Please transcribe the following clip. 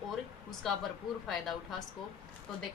और उसका भरपूर फायदा उठा सको। तो देख।